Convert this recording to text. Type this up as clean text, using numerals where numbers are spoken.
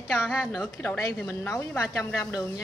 Cho ha, nửa ký đậu đen thì mình nấu với 300 g đường nha.